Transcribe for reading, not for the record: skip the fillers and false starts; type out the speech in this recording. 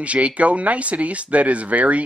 Jaco niceties that is very